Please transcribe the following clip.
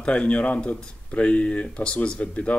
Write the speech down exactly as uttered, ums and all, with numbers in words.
Ata injorantët prej pasuesve të.